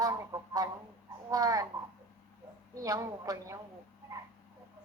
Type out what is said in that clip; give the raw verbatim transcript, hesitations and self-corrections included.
อนนี่ก็ฝันว่า อิหยังหมู่ไปอิหยังหมู่